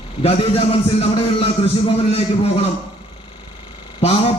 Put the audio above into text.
ഖദീജ മൻസിൽ അവിടെയുള്ള കൃഷിഭവനിലേക്ക് പോകണം. പാവ.